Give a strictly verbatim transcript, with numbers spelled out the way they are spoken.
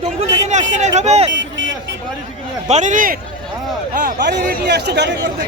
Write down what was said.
ডোমকল থেকে নিয়ে আসছেন এইভাবে? বাড়ির ইট, হ্যাঁ, বাড়ির ইট নিয়ে আসছে ব্যাগে করে।